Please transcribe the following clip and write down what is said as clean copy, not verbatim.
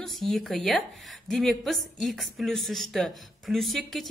2, иә? Демек, біз x плюс 3-ті плюс 2-ге.